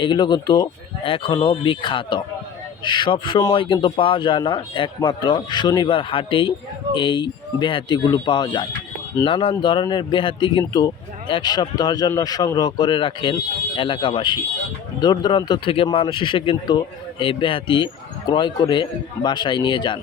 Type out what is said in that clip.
এগুলো কিন্তু এখনও বিখ্যাত, সব সময় কিন্তু পাওয়া যায় না, একমাত্র শনিবার হাটেই এই বেহাতিগুলো পাওয়া যায়। নানান ধরনের বেহাতি কিন্তু এক সপ্তাহের জন্য সংগ্রহ করে রাখেন এলাকাবাসী। দূর দূরান্ত থেকে মানুষ এসে কিন্তু এই বেহাতি ক্রয় করে বাসায় নিয়ে যান।